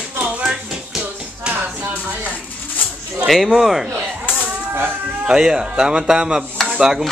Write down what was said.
Mo, where's your shoes? Ah, tama yan. Amor! Aya, tama-tama. Bagong